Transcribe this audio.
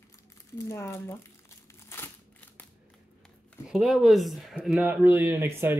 Mama. Well, that was not really an exciting